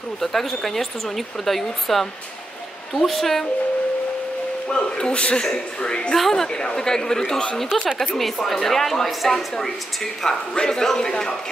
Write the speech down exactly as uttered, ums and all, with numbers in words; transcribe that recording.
Круто. Также, конечно же, у них продаются туши. Туши. Главное, такая говорю, туши. Не туши, а косметика. L'Oreal, Max Factor. Еще какие-то.